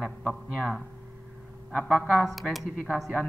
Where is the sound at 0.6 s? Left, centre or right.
Centre.